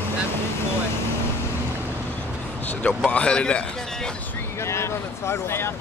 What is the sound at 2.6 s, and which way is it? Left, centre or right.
Speech, left.